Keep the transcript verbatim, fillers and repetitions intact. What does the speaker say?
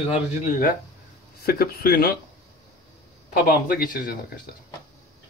Aracılığıyla sıkıp suyunu tabağımıza geçireceğiz arkadaşlar.